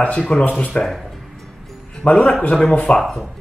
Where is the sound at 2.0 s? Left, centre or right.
Left.